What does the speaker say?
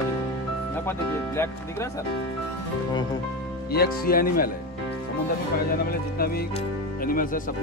यहाँ पर देखिए, ब्लैक दिख रहा है सर, ये एक सी एनिमल है। समुद्र में पाए जाने वाले जितना भी एनिमल्स है सब।